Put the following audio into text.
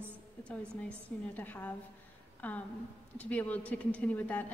It's always nice, you know, to have, to be able to continue with that.